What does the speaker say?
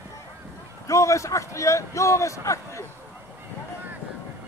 Joris, achter je! Joris, achter je!